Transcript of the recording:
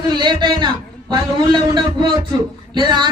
Late అయినా వాళ్ళు ఊళ్ళో ఉండకపోవచ్చు, లేదా.